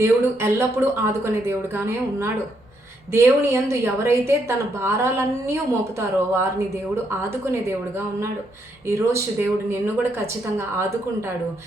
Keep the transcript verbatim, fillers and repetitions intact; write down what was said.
దేవుడు ఎల్లప్పుడూ ఆదుకునే దేవుడుగానే ఉన్నాడు. దేవుని యందు ఎవరైతే తన భారాలన్నీ మోపుతారో వారిని దేవుడు ఆదుకునే దేవుడుగా ఉన్నాడు. ఈరోజు దేవుడు నిన్ను కూడా ఖచ్చితంగా ఆదుకుంటాడు.